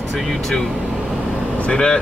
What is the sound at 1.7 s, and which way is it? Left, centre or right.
Speech, left.